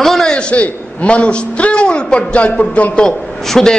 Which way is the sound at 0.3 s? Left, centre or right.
Left.